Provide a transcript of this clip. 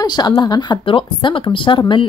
ان شاء الله غنحضروا سمك مشرمل.